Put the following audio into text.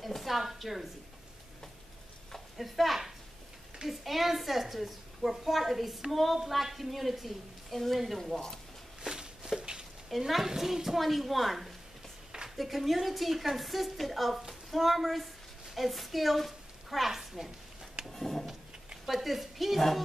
In South Jersey. In fact, his ancestors were part of a small black community in Lindenwold. In 1921, the community consisted of farmers and skilled craftsmen. But this peaceful